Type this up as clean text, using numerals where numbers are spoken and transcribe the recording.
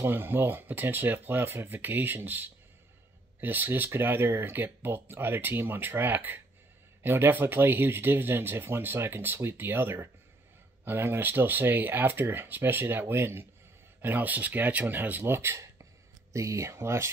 Will potentially have playoff implications. This could either get either team on track. And it'll definitely play huge dividends if one side can sweep the other. And I'm going to still say after, especially that win, and how Saskatchewan has looked the last